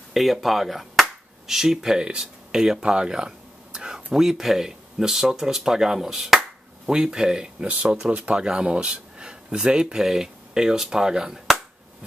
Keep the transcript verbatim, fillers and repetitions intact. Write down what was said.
Ella paga. She pays. Ella paga. We pay. Nosotros pagamos. We pay. Nosotros pagamos. They pay. Ellos pagan.